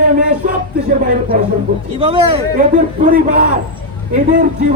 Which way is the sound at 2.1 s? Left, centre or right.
Centre.